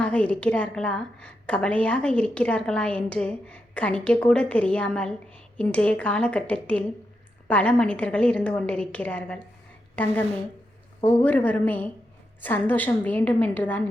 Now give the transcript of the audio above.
இருக்கிறார்களா, கவலையாக இருக்கிறார்களா என்று கணிக்கக்கூட தெரியாமல் இன்றைய காலகட்டத்தில் பல மனிதர்கள் இருந்து கொண்டிருக்கிறார்கள். தங்கமே, ஒவ்வொருவருமே சந்தோஷம் வேண்டும் என்று தான்.